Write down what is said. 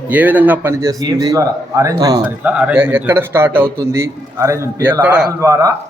ఏ విధంగా పనిచేస్తుంది? గేమ్స్ ద్వారా అరేంజ్మెంట్ సార్, ఇట్లా అరేంజ్మెంట్. ఎక్కడ స్టార్ట్ అవుతుంది? అరేంజ్మెంట్ పిల్లల ఆటల ద్వారా.